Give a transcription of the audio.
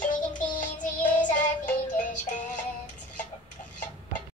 Making fiends, we use our fiendish friends.